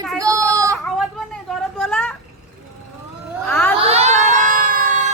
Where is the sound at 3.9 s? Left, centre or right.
Centre.